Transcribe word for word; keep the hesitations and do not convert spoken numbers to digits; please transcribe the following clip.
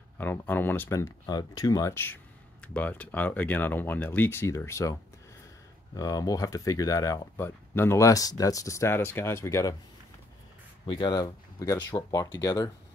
I don't, I don't wanna spend, uh, too much, but I, again, I don't want that leaks either. So, um, we'll have to figure that out. But nonetheless, that's the status, guys. We gotta, we gotta, we got a short block together.